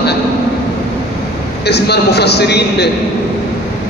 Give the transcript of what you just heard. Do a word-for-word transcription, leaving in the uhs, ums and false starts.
है। इस पर मुफस्सिरीन ने।